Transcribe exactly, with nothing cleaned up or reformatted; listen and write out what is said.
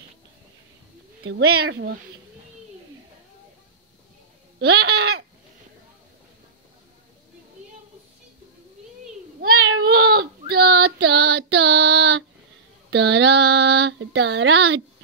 The werewolf. Ah! Werewolf! Da da da da da da da.